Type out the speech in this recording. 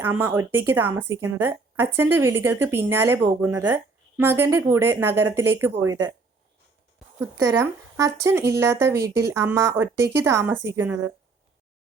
അമ്മ ഒറ്റയ്ക്ക് താമസിക്കുന്നത്, അച്ഛന്റെ വിളികൾക്ക് പിന്നാലെ പോകുന്നത്, മകന്റെ കൂടെ നഗരത്തിലേക്ക് പോയത്. ഉത്തരം: അച്ഛൻ ഇല്ലാത്ത വീട്ടിൽ അമ്മ ഒറ്റയ്ക്ക് താമസിക്കുന്നത്.